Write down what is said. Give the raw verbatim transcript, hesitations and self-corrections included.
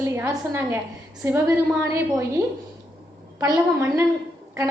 யார் சொன்னாங்க? சிவபெருமானே போய் பல்லவ மன்னன். கன.